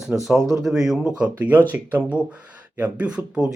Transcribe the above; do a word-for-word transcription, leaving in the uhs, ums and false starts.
Saldırdı ve yumruk attı. Gerçekten bu yani bir futbolcu.